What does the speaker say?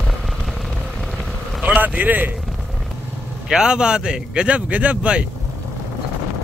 थोड़ा धीरे। क्या बात है, गजब गजब भाई।